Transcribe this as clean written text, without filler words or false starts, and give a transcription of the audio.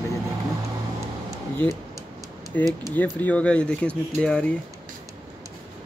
ये देख लें, ये एक ये फ्री हो गया। ये देखें इसमें प्ले आ रही है।